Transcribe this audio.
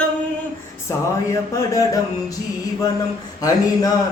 సాయపడడం జీవనం అని నా.